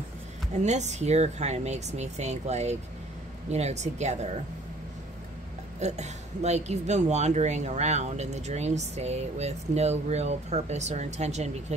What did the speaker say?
And this here kind of makes me think, like, you know, together. Like you've been wandering around in the dream state with no real purpose or intention because